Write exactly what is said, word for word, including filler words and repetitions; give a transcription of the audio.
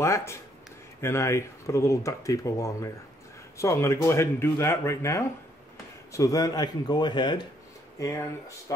Flat, and I put a little duct tape along there. So I'm gonna go ahead and do that right now. So then I can go ahead and start.